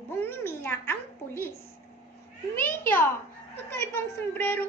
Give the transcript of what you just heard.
Ni Mia ang pulis. Mia! Kakaibang sombrero.